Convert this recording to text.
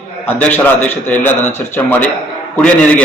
ಅಧ್ಯಕ್ಷರ ಅಧ್ಯಕ್ಷತೆಯಲ್ಲಿ ಅದನ್ನು ಚರ್ಚೆ ಮಾಡಿ ಕುಡಿಯೋ ನೀರಿಗೆ.